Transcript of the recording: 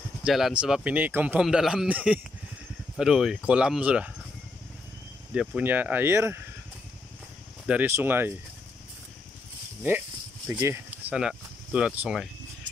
jalan sebab ini confirm dalam ni. Aduh, kolam sudah. Dia punya air dari sungai. Ini pigi sana, tu lah tu sungai.